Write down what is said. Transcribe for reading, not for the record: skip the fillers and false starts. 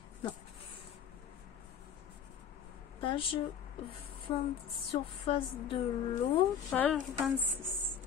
Non. Page 20, surface de l'eau, page 26.